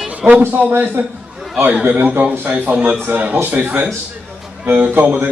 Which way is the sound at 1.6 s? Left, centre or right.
Right.